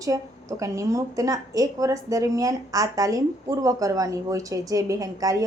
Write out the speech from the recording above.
છે? તો કે નિમણૂકના એક વર્ષ દરમિયાન આ તાલીમ પૂર્વ કરવાની હોય છે. જે બહેન કાર્ય.